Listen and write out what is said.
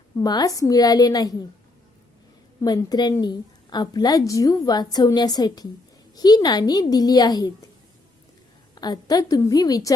मांस मिळाले नाही. मंत्र्यांनी आपला जीव वाचवण्यासाठी ही नाणी दिली आहेत. आता तुम्ही विचार.